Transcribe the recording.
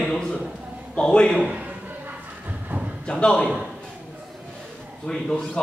都是保卫用的，讲道理的，所以都是靠。